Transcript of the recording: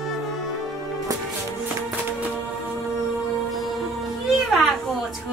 के भएको?